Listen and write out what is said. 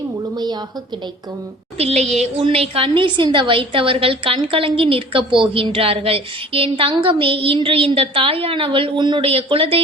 முழுமையாக கிடைக்கும். பிள்ளையே, உன்னை கண்ணீர் சிந்த வைத்தவர்கள் கண்கலங்கி நிற்கப் போகின்றார்கள். என் தங்கமே, இன்று இந்த தாயானவள் உன்னுடைய குலதெய்வ